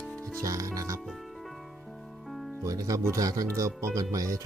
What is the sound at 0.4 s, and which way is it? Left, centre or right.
Speech, right.